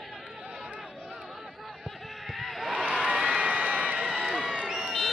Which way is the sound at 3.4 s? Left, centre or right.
Right.